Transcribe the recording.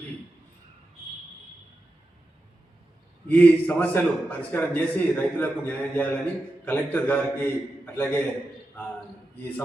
ఈ సమస్యలు పరిష్కారం చేసి రైతులకు న్యాయం చేయాలని కలెక్టర్ గారికి అట్లాగే ఈ.